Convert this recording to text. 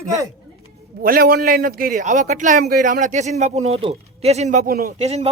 ભલે ઓનલાઈન નથી કરી, આવા કેટલા એમ કર્યા. હમણાં તેસીન બાપુનું હતું, તેસીન બાપુનું.